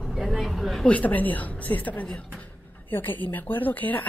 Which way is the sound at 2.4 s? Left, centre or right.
Left.